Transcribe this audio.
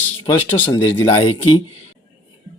स्पष्ट संदेश दिला आहे की.